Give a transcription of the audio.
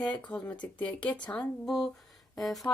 Kozmetik diye geçen bu